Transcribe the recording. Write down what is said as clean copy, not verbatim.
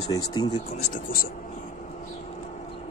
Se extingue con esta cosa.